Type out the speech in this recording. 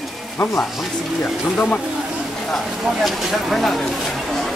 Vamos lá, vamos seguir. Vamos dar uma olhada aqui, vai lá, Léo.